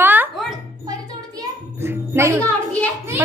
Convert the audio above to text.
नहीं। परी कहाँ उड़ती है?